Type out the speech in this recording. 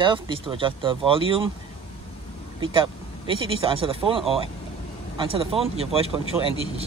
This to adjust the volume, pick up, basically this to answer the phone or answer the phone, your voice control, and this is